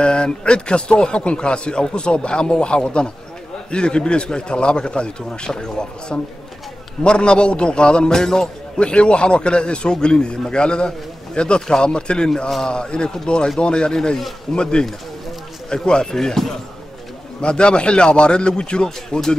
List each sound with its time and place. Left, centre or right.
0.0 s a man's voice: left
8.7 s a man's voice: left
16.2 s speech: centre
17.4 s a man's voice: left
18.9 s speech: centre